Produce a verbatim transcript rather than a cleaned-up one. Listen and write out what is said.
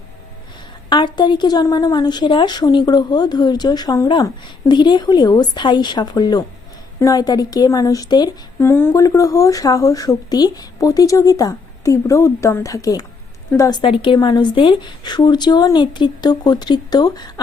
আট তারিখে জন্মানো মানুষেরা শনি গ্রহ ধৈর্য, সংগ্রাম, ধীরে হলেও স্থায়ী সাফল্য। নয় তারিখে মানুষদের মঙ্গল গ্রহ সাহস, শক্তি, প্রতিযোগিতা, তীব্র উদ্যম থাকে। দশ তারিখের মানুষদের সূর্য নেতৃত্ব, কর্তৃত্ব।